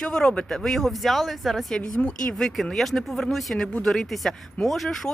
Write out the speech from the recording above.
Що ви робите? Ви його взяли, зараз я візьму і викину. Я ж не повернуся і не буду ритися. Може, що.